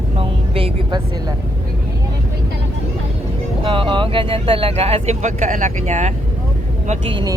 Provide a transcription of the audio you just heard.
Nung baby pa sila. Oo, ganyan talaga. As in pagkaanak niya, makinis.